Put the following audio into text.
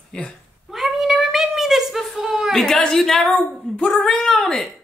Yeah. Why have you never made me this before? Because you never put a ring on it.